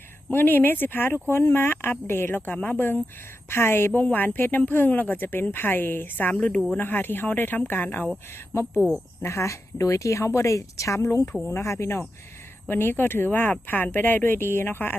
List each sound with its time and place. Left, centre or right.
0.3 s speech: left
9.2 s a woman's voice: left